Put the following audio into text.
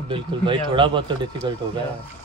बिल्कुल भाई, थोड़ा बहुत तो डिफिकल्ट होगा।